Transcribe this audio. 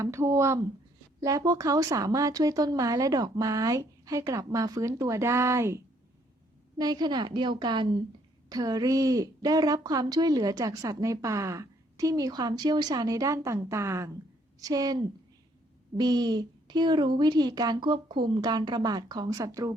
ำท่วม และพวกเขาสามารถช่วยต้นไม้และดอกไม้ให้กลับมาฟื้นตัวได้ ในขณะเดียวกัน เทอร์รี่ได้รับความช่วยเหลือจากสัตว์ในป่าที่มีความเชี่ยวชาญในด้านต่างๆ เช่น บีที่รู้วิธีการควบคุมการระบาดของศัตรู